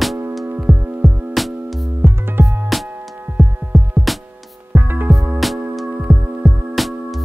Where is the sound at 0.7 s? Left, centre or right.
Centre.